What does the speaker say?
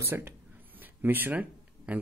Set, Mishran and